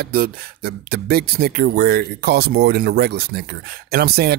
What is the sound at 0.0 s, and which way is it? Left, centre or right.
Speech, right.